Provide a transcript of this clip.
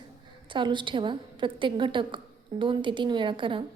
चालूच ठेवा. प्रत्येक घटक 2 ते 3 वेळा करा.